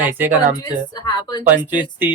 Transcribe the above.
न्यायचे का आमचं? हा, 25. 25 30.